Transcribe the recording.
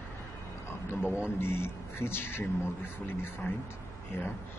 Number one, the feed stream must be fully defined. Yeah.